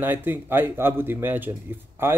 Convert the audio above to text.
I think I would imagine if I